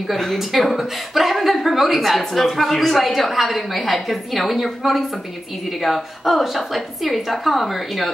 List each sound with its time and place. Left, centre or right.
0.1 s a woman's voice: centre